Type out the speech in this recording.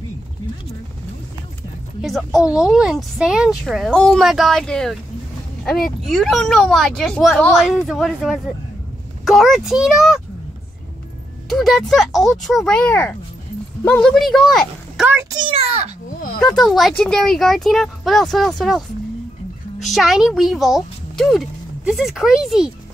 Here's Alolan Sandshrew. Oh my god, dude. I mean, you don't know what I just got. What is it? What is it? What is it? Giratina? Dude, that's the ultra rare. Mom, look what he got. Giratina! Cool. Got the legendary Giratina. What else? What else? What else? Shiny Weavile. Dude, this is crazy.